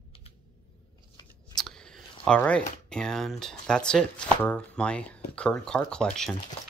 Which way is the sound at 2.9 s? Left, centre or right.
Centre.